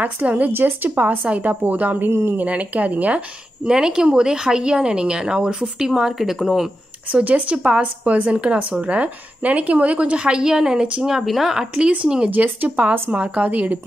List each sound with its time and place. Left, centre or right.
0.0 s speech: right
0.5 s a woman's voice: right
0.9 s speech: right
2.0 s speech: right
2.3 s speech: right
3.6 s speech: centre
7.1 s a woman's voice: right; by 11.6 s centre
12.3 s a woman's voice: right